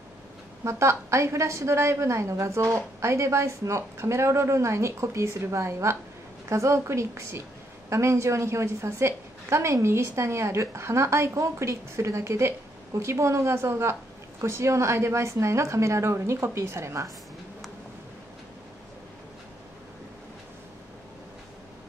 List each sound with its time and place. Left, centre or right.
0.7 s a woman's voice: right